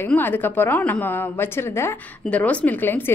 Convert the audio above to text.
அதுக்கப்புறம் நம்ம வச்சுருந்த இந்த ரோஸ் மில்க்லையும்.